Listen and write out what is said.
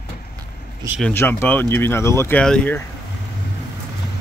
Just gonna jump out and give you another look at it here.